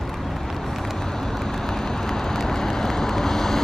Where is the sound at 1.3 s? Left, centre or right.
Centre.